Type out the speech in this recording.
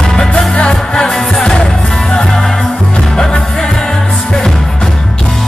But the night but I can't escape.